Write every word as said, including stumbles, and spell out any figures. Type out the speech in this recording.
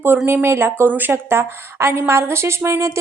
पौर्णिमेला करू शकता आणि मार्गशीर्ष महिन्यातील.